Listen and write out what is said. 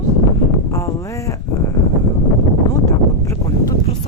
Але ну так, от прикольно. Тут просто.